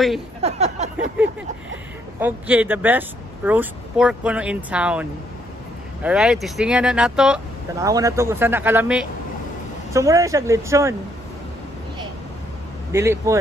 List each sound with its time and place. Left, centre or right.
0.4 s a sound: right
2.1 s speech: centre
6.0 s speech: centre
7.8 s speech: centre
12.9 s speech: centre